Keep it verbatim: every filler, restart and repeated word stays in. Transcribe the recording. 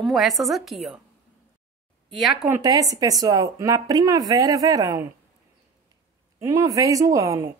Como essas aqui, ó. E acontece, pessoal, na primavera, verão. Uma vez no ano.